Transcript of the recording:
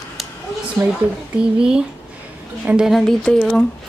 It's my big TV. And then, nandito yung